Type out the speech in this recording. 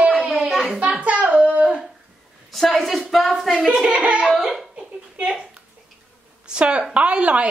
So is this birthday material? So I like.